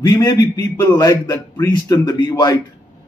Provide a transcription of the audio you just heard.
We may be people like that priest and the Levite.